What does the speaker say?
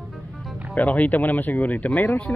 Pero kita mo naman siguro dito, mayroon sila.